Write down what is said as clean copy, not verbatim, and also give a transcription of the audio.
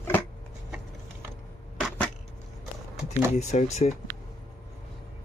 I think ये side से।